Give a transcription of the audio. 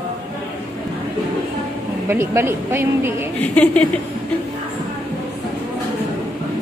Balik-balik pa yung liit.